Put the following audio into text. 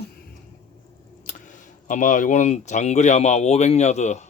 아마 이거는 장거리 아마 500야드.